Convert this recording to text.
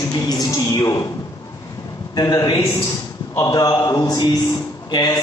Be easy to you. Then the rest of the rules is S.